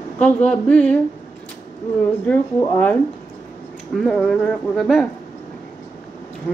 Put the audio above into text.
Kagabi, order ko ay, ano order ko kagabi?